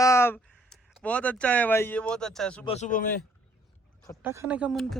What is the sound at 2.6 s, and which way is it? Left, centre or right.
Speech, centre.